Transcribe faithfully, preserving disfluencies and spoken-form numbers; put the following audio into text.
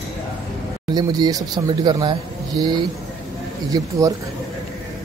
मुझे ये सब सबमिट करना है, ये इजिप्ट वर्क।